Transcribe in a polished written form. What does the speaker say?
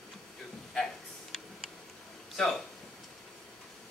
To x. So,